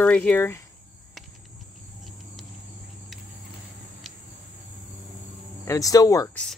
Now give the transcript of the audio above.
Right here. And it still works.